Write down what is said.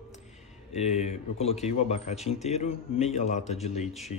Eu coloquei o abacate inteiro, meia lata de leite.